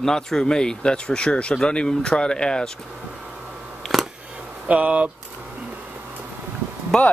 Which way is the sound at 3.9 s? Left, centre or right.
Centre.